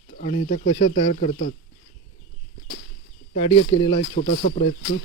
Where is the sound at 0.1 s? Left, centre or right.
Centre.